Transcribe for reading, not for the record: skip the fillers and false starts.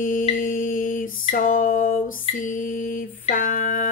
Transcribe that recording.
Sol, Si, Fá.